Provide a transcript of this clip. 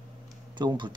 조금.